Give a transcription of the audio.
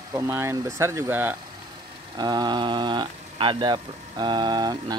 Pemain besar juga ada.